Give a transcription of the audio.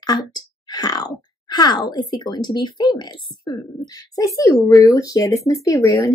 out how. How is he going to be famous? So I see Rue here. This must be Rue, and